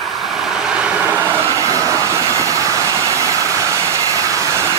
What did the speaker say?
(no speech)